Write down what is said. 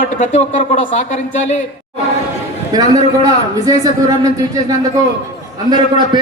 ప్రతి ఒక్కరు కూడా సహకరించాలి. మీరందరూ కూడా విశేష దూరం నుంచి ఇచ్చేసినందుకు అందరూ కూడా.